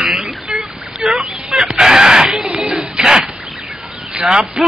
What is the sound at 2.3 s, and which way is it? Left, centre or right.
Music, right.